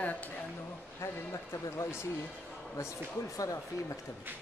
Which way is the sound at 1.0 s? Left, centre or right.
Left.